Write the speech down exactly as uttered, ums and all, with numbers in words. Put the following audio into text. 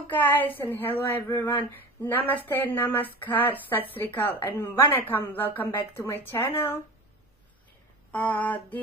Guys, and hello everyone. Namaste, namaskar, Sat Sri Akal and vanakkam. Welcome back to my channel. Uh,